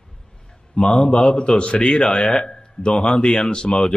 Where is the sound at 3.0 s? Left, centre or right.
Left.